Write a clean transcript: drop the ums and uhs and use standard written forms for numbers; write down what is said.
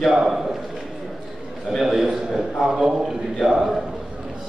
Gave. La mère d'ailleurs s'appelle Ardente du Gave.